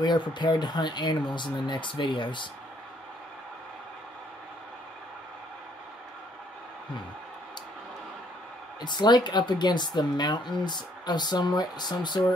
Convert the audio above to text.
We are prepared to hunt animals in the next videos. It's like up against the mountains of some sort.